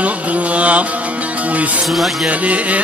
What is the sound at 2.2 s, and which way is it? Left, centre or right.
Music, right.